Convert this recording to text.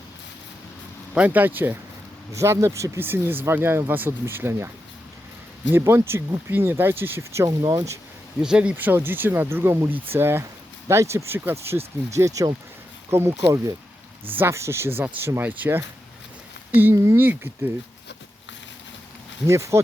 Pamiętajcie, żadne przepisy nie zwalniają was od myślenia. Nie bądźcie głupi, nie dajcie się wciągnąć. Jeżeli przechodzicie na drugą ulicę, dajcie przykład wszystkim dzieciom, komukolwiek. Zawsze się zatrzymajcie i nigdy nie wchodźcie.